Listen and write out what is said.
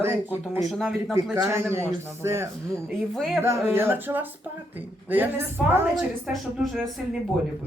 Руку, тому що навіть на плече не Припікання і можна було. все. Ну, І ви, да, я почала спати. Да я ж ви не спали через те, що дуже сильні болі були.